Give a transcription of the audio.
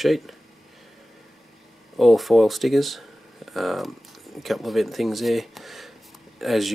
Sheet, all foil stickers, a couple of event things there. As